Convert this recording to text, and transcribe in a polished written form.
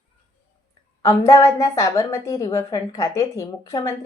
અમદાવાદના સાબરમતી રિવરફ્રન્ટ ખાતેથી મુખ્યમંત્રી.